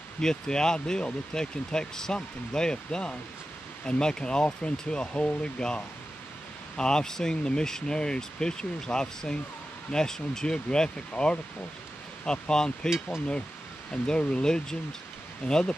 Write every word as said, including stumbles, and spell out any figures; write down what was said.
Get the idea that they can take something they have done and make an offering to a holy God. I've seen the missionaries' pictures. I've seen National Geographic articles upon people and their, and their religions and other.